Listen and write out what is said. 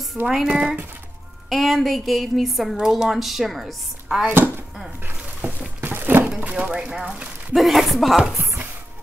Liner, and they gave me some roll-on shimmers. I can't even deal right now. The next box.